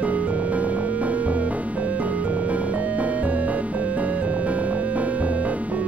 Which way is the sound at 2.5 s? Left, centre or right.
Right.